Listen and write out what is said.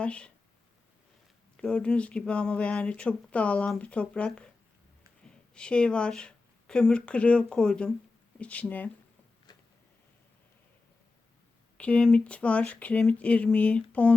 Gördüğünüz gibi ama yani çabuk dağılan bir toprak. Şey var. Kömür kırığı koydum içine. Kiremit var. Kiremit irmiği.